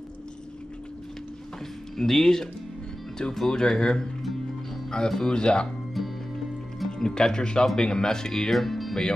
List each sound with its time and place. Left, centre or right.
2.0 s speech: centre
5.3 s speech: left
5.9 s music: centre
6.9 s speech: centre